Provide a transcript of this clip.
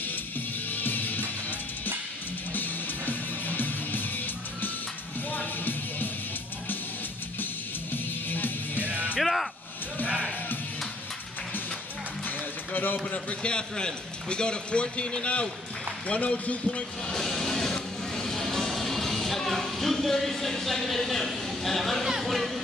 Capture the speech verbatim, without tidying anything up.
Get up! That's a good opener for Catherine. We go to fourteen and out. one oh two point five. At the two thirty-six second attempt at a hundred twenty-two.